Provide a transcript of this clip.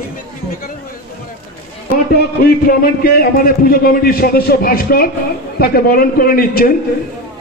নাটক উইথ রমেনকে আমাদের পুজো কমিটির সদস্য ভাস্কর তাকে বরণ করে নিচ্ছেন।